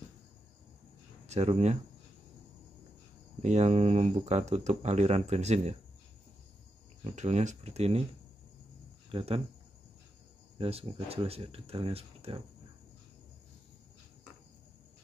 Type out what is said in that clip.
Jarumnya ini yang membuka tutup aliran bensin ya. Modelnya seperti ini, kelihatan ya, semoga jelas ya detailnya seperti apa.